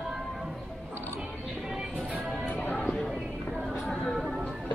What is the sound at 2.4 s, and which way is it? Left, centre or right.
Music, left.